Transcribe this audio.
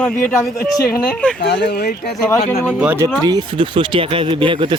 বিয়েটা আমি করছি এখানে। তাহলে ওইটাতে সবাইকে নিমন্ত্রণ। বরযাত্রী শুধু ষষ্ঠী একা বিয়ে করতে।